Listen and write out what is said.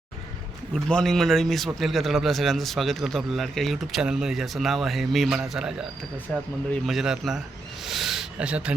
Good morning मंडळी, मी स्वप्नील कत्राड आपल्या सगळ्यांचं स्वागत करतो आपल्या लाडक्या यूट्यूब चॅनलमध्ये, ज्याचं नाव आहे मी मनाचा राजा. तर कसे आहात मंडळी, मजेत आहात ना? अशा थंडी.